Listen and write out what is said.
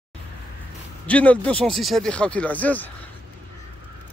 جينا ل 206 هذه خاوتي العزاز.